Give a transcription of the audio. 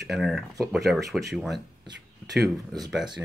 Enter, flip whichever switch you want. 2 is best.